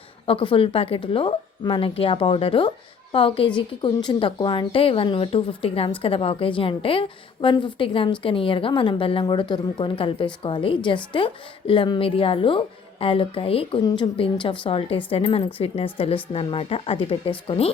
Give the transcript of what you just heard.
ఒక ఫుల్ ప్యాకెట్లో మనకి ఆ పౌడరు పావు కేజీకి కొంచెం తక్కువ, అంటే 250 గ్రామ్స్ కదా పావు కేజీ అంటే, 150 గ్రామ్స్కి నియర్గా మనం బెల్లం కూడా తురుముకొని కలిపేసుకోవాలి. జస్ట్ మిరియాలు, యాలక్కాయి, కొంచెం pinch of salt వేస్తేనే మనకు స్వీట్నెస్ తెలుస్తుంది అనమాట. అది పెట్టేసుకొని.